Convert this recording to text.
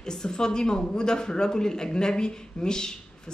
الصفات دي موجودة في الرجل الأجنبي مش في.